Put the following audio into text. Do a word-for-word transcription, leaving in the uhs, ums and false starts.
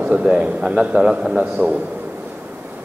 แสดงอนัตตลกนสูตร